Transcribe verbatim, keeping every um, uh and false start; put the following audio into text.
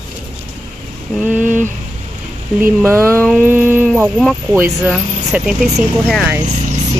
Hum, limão, alguma coisa, setenta e cinco reais.